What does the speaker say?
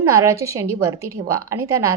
नारळाची शेंडी वरती ठेवा आणि त्या.